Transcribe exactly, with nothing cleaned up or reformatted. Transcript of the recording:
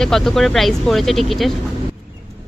কত করে প্রাইস পড়েছে টিকিটের?